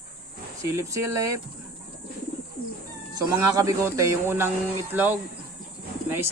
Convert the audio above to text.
Silip-silip. So mga kabigote, yung unang itlog na isa.